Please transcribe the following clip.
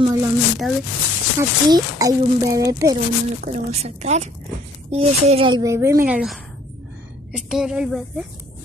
Lamentable. Aquí hay un bebé, pero no lo queremos sacar. Y ese era el bebé, míralo. Este era el bebé.